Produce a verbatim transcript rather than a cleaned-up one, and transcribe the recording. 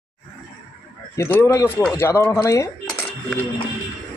ये दो ही होना कि उसको ज़्यादा होना था ना ये।